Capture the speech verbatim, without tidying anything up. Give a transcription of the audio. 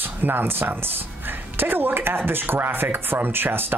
Nonsense. Take a look at this graphic from chess dot com.